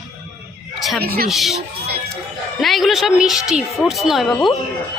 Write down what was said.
26। না, এগুলো সব মিষ্টি, ফ্রুটস নয় বাবু।